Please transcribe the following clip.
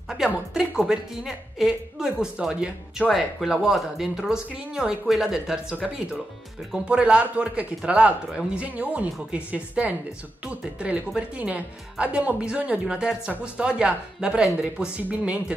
Abbiamo tre copertine e due custodie, cioè quella vuota dentro lo scrigno e quella del terzo capitolo. Per comporre l'artwork, che tra l'altro è un disegno unico che si estende su tutte e tre le copertine, abbiamo bisogno di una terza custodia da prendere possibilmente.